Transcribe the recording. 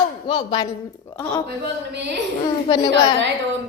เว้าบัน เอา ไปเบิ่งนะแม่ เพิ่นนึกว่า ได้โดน